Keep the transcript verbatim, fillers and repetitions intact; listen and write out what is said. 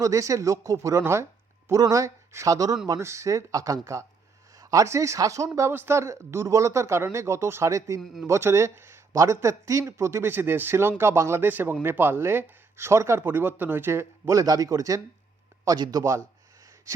দেশের লক্ষ্য পূরণ হয়, পূরণ হয় সাধারণ মানুষের আকাঙ্ক্ষা। আর সেই শাসন ব্যবস্থার দুর্বলতার কারণে গত সাড়ে তিন বছরে ভারতের তিন প্রতিবেশী দেশ শ্রীলঙ্কা, বাংলাদেশ এবং নেপালে সরকার পরিবর্তন হয়েছে বলে দাবি করেছেন অজিত দোভাল।